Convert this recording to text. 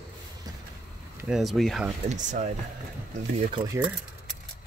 As we hop inside the vehicle here.